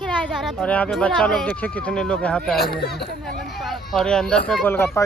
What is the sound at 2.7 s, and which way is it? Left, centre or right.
Speech, left.